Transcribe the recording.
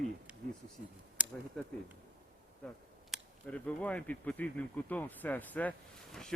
Дві сусідні, вегетативні. Так, перебиваємо під потрібним кутом все.